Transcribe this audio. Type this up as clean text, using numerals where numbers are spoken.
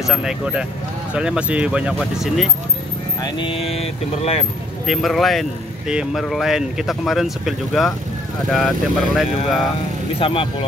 Bisa nego deh. Soalnya masih banyak banget di sini. Nah, ini Timberland. Timberland, Timberland. Kita kemarin sepil juga, ada Timberland juga. Ini sama Polo.